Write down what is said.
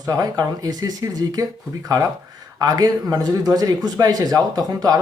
হয়, কারণ এসএসসির জিকে খুবই খারাপ। আগে মানে যদি 2021-22-এ যাও তখন তো আরও।